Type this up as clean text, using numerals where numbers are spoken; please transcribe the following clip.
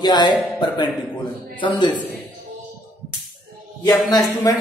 क्या है? परपेंडिकुलर। समझो इसको, ये अपना इंस्ट्रूमेंट।